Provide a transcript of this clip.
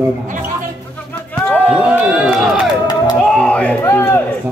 Oh.